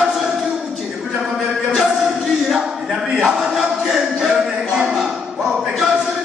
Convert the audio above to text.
Bwira ubugeni. Nikuja kwambia bibi harusi. Byazibwira Niliambia abanyabwenge wenye hekima wao pekee.